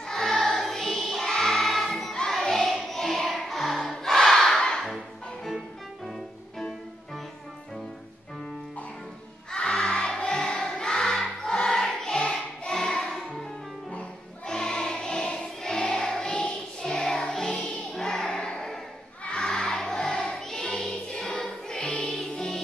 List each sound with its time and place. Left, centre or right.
0.0 s music: centre
1.3 s choir: centre
2.1 s music: centre
4.9 s music: centre
9.5 s music: centre